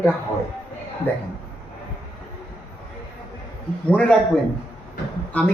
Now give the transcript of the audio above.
এটা হয়। দেখেন, মনে রাখবেন, আমি।